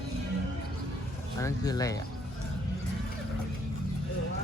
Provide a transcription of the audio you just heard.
อันนั้นคืออะไรอ่ะ?